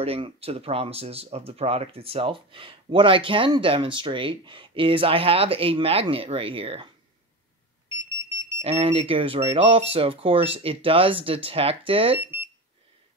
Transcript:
To the promises of the product itself. What I can demonstrate is I have a magnet right here, and it goes right off. So of course it does detect it.